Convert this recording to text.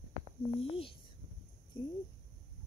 Yes. See?